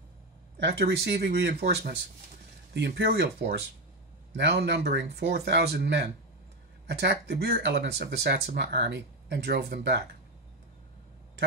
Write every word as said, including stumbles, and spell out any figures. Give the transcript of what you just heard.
After receiving reinforcements, the imperial force, now numbering four thousand men, attacked the rear elements of the Satsuma army and drove them back.